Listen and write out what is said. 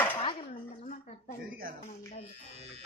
பார்க்குறேன்.